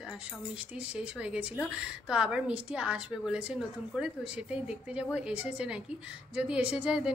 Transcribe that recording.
সব মিষ্টি শেষ হয়ে গেছিলো, তো আবার মিষ্টি আসবে বলেছে নতুন করে, তো সেটাই দেখতে যাব এসেছে নাকি। যদি এসে যায় দেন।